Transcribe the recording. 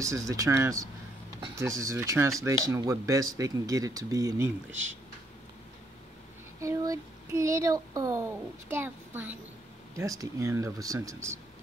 This is the translation of what best they can get it to be in English. And with little O, that's funny. That's the end of a sentence.